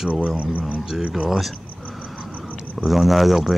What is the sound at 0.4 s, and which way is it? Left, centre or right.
Speech, right.